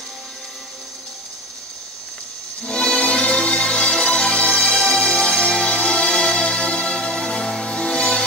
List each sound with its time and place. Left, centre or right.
2.6 s music: centre